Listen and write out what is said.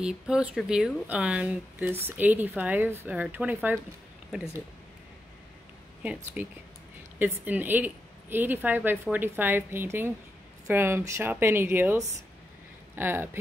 Post review on this 85 or 25, what is it? Can't speak. It's an 85 by 45 painting from Shop AnyDeals.